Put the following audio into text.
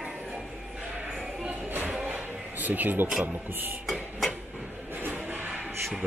8.99. Şurada.